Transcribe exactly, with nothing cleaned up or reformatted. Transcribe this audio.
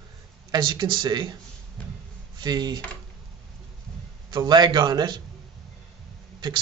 As you can see, the, the leg on it picks